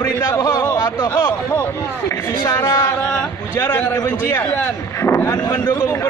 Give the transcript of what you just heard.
Berita bohong atau hoax, isu SARA, ujaran kebencian, dan mendukung.